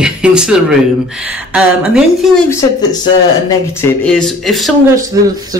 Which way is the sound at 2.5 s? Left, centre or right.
Centre.